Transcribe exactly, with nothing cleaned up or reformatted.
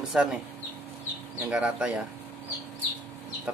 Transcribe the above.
Besar nih, yang gak rata ya. Kita